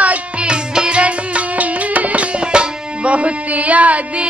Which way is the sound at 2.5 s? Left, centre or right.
Right.